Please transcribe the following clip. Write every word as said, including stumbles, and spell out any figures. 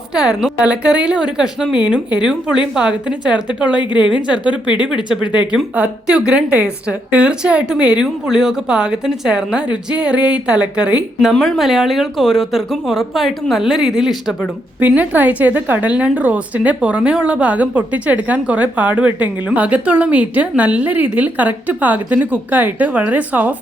ആയിരുന്നു. തലക്കറിയിലെ ഒരു കഷ്ണം മീനും എരിവും പുളിയും പാകത്തിന് ചേർത്തിട്ടുള്ള ഈ ഗ്രേവിയും ചേർത്തൊരു പിടി പിടിച്ചപ്പോഴത്തേക്കും അത്യുഗ്രൻ ടേസ്റ്റ്. തീർച്ചയായിട്ടും എരിവും പുളിയും ഒക്കെ പാകത്തിന് ചേർന്ന രുചിയേറിയ ഈ തലക്കറി നമ്മൾ മലയാളികൾക്ക് ഓരോരുത്തർക്കും ഉറപ്പായിട്ടും നല്ല രീതിയിൽ ഇഷ്ടപ്പെടും. പിന്നെ ട്രൈ ചെയ്ത കടൽ ഞണ്ട് റോസ്റ്റിന്റെ പുറമേ ഉള്ള ഭാഗം പൊട്ടിച്ചെടുക്കാൻ കുറെ പാടുപെട്ടെങ്കിലും അകത്തുള്ള മീറ്റ് നല്ല രീതിയിൽ കറക്റ്റ് പാകത്തിന് കുക്കായിട്ട് വളരെ സോഫ്റ്റ്.